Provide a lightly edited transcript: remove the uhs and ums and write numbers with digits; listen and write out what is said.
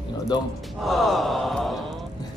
You know, don't.